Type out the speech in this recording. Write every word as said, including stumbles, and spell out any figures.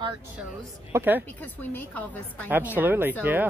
Art shows. Okay. Because we make all this by hand. So Absolutely, yeah.